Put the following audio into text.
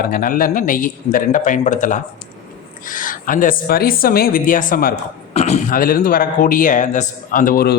நல்லெண்ணெய், நெய், இந்த ரெண்டை பயன்படுத்தலாம். அந்த ஸ்பரிசமே வித்தியாசமாக இருக்கும். அதிலிருந்து வரக்கூடிய அந்த ஒரு